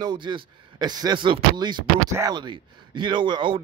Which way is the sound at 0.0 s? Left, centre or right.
Centre.